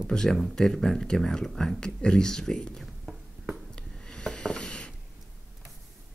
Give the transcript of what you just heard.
Possiamo chiamarlo anche risveglio.